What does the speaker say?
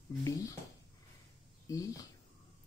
D, E.